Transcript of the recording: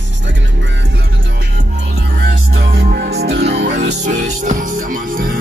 Stuck in the bread, lot of dough, hold the rest up. Don't know where the switched up. Got my